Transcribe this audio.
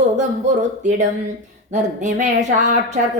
ലോകം പൊറുത്തിടും. നിർനിമേഷാക്ഷ.